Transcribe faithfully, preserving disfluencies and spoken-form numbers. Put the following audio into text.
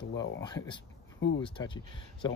Low. Ooh, it was touchy. So.